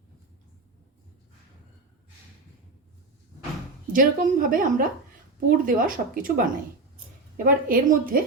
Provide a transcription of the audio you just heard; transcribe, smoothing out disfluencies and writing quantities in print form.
যেরকমভাবে আমরা পুর দেওয়া সব কিছু বানাই। এবার এর মধ্যে